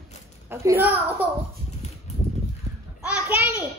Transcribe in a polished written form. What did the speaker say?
Okay. No. Candy.